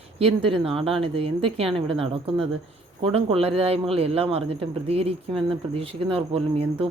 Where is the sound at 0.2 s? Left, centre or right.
Right.